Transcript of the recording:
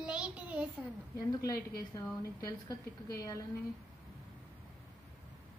Light వేసాను. ఎందుకు లైట్గా వేసావు? నీకు తెలుసు కదా తిక్కుగా వేయాలని.